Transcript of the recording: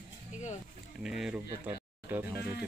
Ini rumput adat yang ada di